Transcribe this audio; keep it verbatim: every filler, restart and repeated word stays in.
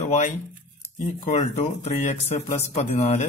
Y equal to three x plus പതിനാല്.